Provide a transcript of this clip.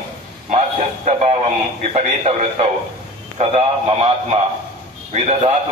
ಮಾಧ್ಯಸ್ಥ ಭಾವಂ ವಿಪರೀತ ವೃತ್ತೌ ಸದಾ ಮಮಾತ್ಮ ವಿದಧಾತು.